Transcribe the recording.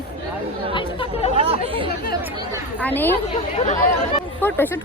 आणि फोटोशूट.